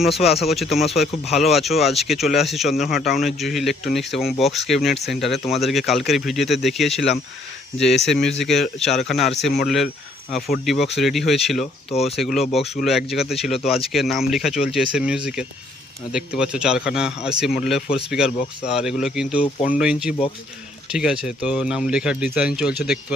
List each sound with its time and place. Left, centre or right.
0.2 s speech: centre
11.9 s speech: left
12.1 s speech: centre